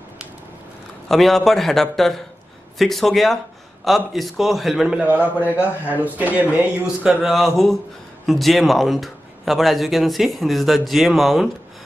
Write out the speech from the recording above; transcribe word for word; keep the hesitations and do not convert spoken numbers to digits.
अब यहाँ पर एडाप्टर फिक्स हो गया। अब इसको हेलमेट में लगाना पड़ेगा एंड उसके लिए मैं यूज़ कर रहा हूँ जे माउंट। यहाँ पर as you can see this is the J mount.